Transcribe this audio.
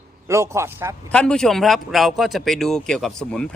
โลคอตครับ ท่านผู้ชมครับเราก็จะไปดูเกี่ยวกับสมุนไพร